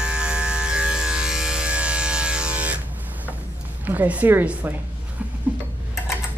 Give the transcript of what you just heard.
Okay, seriously.